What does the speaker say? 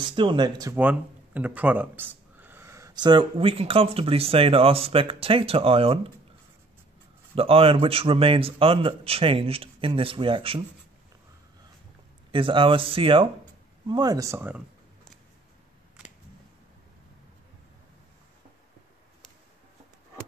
Still -1 in the products. So we can comfortably say that our spectator ion, the ion which remains unchanged in this reaction, is our Cl minus ion.